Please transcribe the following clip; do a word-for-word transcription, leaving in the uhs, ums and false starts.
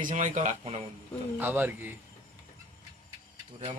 এই সময় রাখবো না বন্ধু। আবার কি? তোরে।